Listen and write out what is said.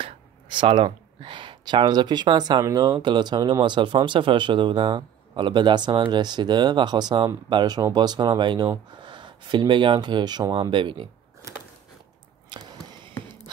سلام. چند روز پیش من سمینو گلوتامین ماسل فارم سفارش شده بودم. حالا به دست من رسیده و خواستم برای شما باز کنم و اینو فیلم بگیرم که شما هم ببینید.